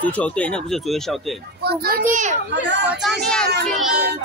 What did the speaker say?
足球队，那不是足球校队。我中练军医。